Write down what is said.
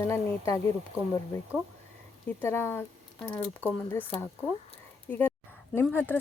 ಅದನ್ನು ನೀಟಾಗಿ ರುಬ್ಕೊಂಬರ್ಬೇಕು. ಈ ಥರ ರುಬ್ಕೊಂಬಂದರೆ ಸಾಕು. ಈಗ ನಿಮ್ಮ ಹತ್ರ.